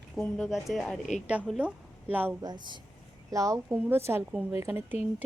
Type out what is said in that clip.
কুমড়ো গাছে। আর এইটা হলো লাউ গাছ, লাউ কুমড়ো চাল কুমড়ো, এখানে তিনটে।